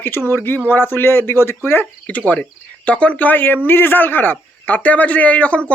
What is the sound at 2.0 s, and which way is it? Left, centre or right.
Speech, left.